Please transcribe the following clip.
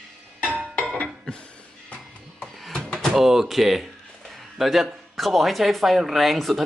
โอเค เราจะเขาบอกให้ใช้ไฟแรงสุดเท่า